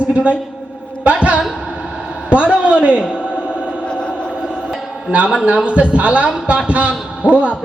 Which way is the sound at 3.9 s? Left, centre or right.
Left.